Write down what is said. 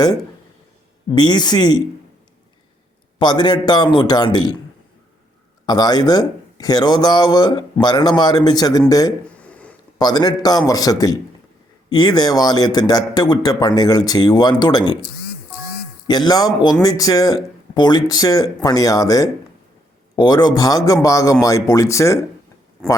BC 18-ാം നൂറ്റാണ്ടിൽ, അതായത് ഹെരോദാവ് ഭരണമാരംഭിച്ചതിന്റെ 18-ാം വർഷത്തിൽ ഈ ദേവാലയത്തിന്റെ അറ്റകുറ്റപ്പണികൾ ചെയ്യുവാൻ തുടങ്ങി. എല്ലാം ഒന്നിച്ച് പൊളിച്ച് പണിയാതെ ഓരോ ഭാഗം ഭാഗമായി പൊളിച്ച്.